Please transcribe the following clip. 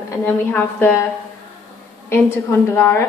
And then we have the intercondylaris.